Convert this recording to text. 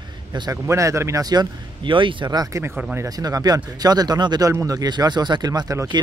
O sea, con buena determinación. Y hoy cerrás, qué mejor manera, siendo campeón. Sí. Llevándote el torneo que todo el mundo quiere llevarse, vos sabés que el máster lo quiere.